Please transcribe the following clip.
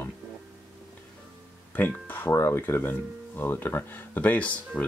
Paint probably could have been a little bit different. The base really